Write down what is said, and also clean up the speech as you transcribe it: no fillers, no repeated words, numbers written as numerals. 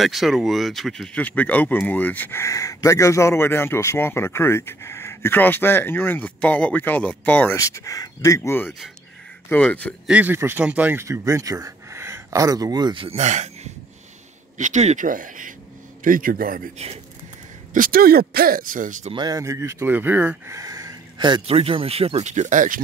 Next set of woods, which is just big open woods, that goes all the way down to a swamp and a creek. You cross that and you're in the what we call the forest, deep woods. So it's easy for some things to venture out of the woods at night. To steal your trash, to eat your garbage, to steal your pets, as the man who used to live here had three German Shepherds get axe.